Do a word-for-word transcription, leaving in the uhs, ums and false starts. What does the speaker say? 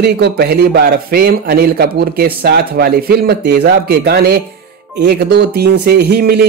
को पहली बार फेम अनिल कपूर के साथ वाली फिल्म तेजाब के गाने एक दो तीन से ही मिली।